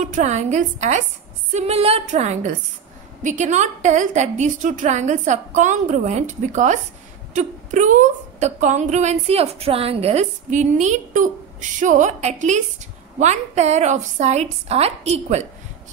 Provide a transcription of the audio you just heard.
Triangles as similar triangles. We cannot tell that these two triangles are congruent because to prove the congruency of triangles, we need to show at least one pair of sides are equal.